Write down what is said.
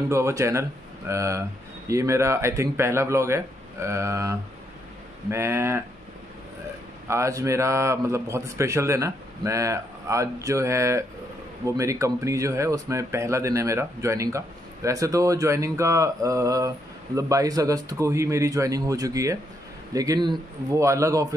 To our channel. ये मेरा I think पहला व्लॉग है। मैं आज मेरा मतलब बहुत स्पेशल दिन है। मैं आज जो है वो मेरी कंपनी जो है उसमें पहला दिन है मेरा ज्वाइनिंग का। वैसे तो ज्वाइनिंग का मतलब 22 अगस्त को ही मेरी ज्वाइनिंग हो चुकी है, लेकिन वो अलग ऑफिस।